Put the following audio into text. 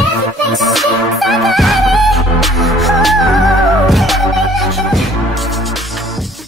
Everything she sees, I got it. Ooh.